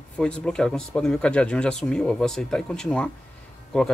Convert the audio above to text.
Foi desbloqueado. Como vocês podem ver, o cadeadinho já sumiu. Eu vou aceitar e continuar. Vou colocar